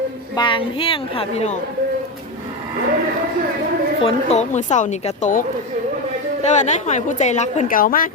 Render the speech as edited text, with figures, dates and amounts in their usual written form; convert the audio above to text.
บางแห้งค่ะพี่น้อง ฝนตกมื้อเช้านี่ก็ตก แต่ว่านายฮ้อยผู้ใจรักเพิ่นก็เอามา